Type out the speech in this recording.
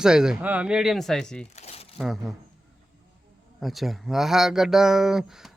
Size आहे. हा, medium size ही. हां हां अच्छा, हा गड्डा.